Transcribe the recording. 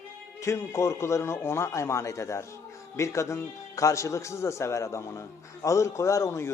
Tüm korkularını ona emanet eder. Bir kadın karşılıksız da sever adamını. Alır koyar onu.